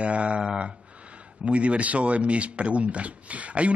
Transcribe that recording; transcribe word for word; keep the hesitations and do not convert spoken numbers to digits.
Muy diverso en mis preguntas. Hay